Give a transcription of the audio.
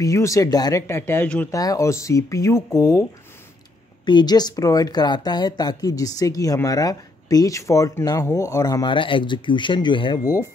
से direct attach होता है और CPU को पेजेस प्रोवाइड कराता है ताकि जिससे कि हमारा पेज फॉल्ट ना हो और हमारा एग्जीक्यूशन जो है वो।